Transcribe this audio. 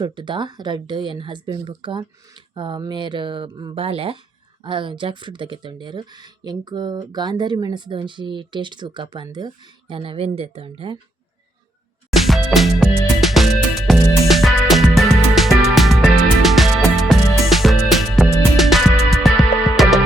ಫ್ರೂಟ್ದ ರಡ್ಡ್ ಎನ್ನ ಹಸ್ಬೆಂಡ್ ಬೊಕ್ಕ ಮೇರ್ ಬಾಲೆ ಜಾಕ್ ಫ್ರೂಟ್ ದ ಗೆತೊಂಡೆರ್. ಎಂಕ್ ಗಾಂಧಾರಿ ಮೆಣಸುದ ಒಂಜಿ ಟೇಸ್ಟ್ ತೂಕ ಪಂದ್ ಯಾನ್ ಅವೆನ್ ದೆತೊಂಡೆ.